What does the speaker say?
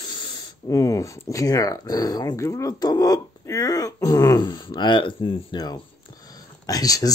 Yeah, I'll give it a thumb up. Yeah. No. I just.